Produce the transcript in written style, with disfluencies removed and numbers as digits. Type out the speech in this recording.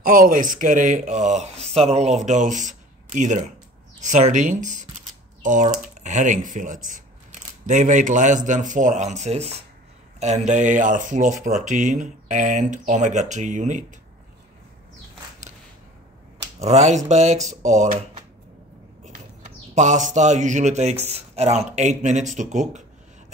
I always carry several of those either sardines or herring fillets. They weigh less than 4 ounces and they are full of protein and omega-3 you need. Rice bags or pasta usually takes around 8 minutes to cook.